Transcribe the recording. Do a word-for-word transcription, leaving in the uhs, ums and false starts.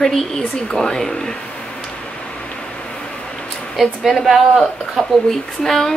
Pretty easy going. It's been about a couple weeks now.